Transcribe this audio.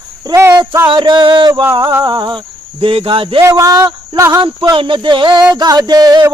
रे चारवा, देगा देवा लहानपण देगा देवा.